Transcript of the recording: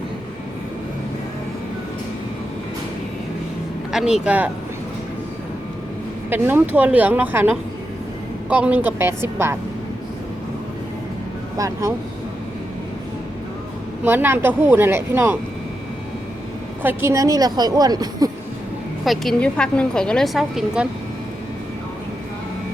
อันนี้ก็เป็นนมถั่วเหลืองเนาะค่ะเนาะ กล่องหนึ่งก็80 บาท บ้านเฮา เหมือนน้ำเต้าหู้นั่นแหละพี่น้อง ข่อยกินอันนี้แหละข่อยอ้วน ข่อยกินอยู่พักหนึ่งข่อยก็เลยเศร้ากินก่อน